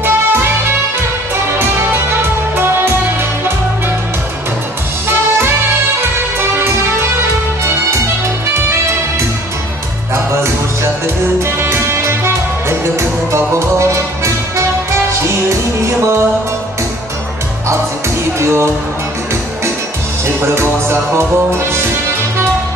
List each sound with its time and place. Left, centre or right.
0.0 s music: right
2.5 s music: right
10.1 s music: right
18.4 s music: right
20.2 s music: right